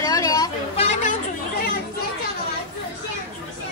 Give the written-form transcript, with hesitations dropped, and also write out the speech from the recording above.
榴莲，关东煮一个让你尖叫的丸子，现煮现。